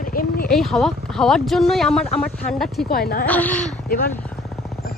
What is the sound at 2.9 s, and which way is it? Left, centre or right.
Speech, left.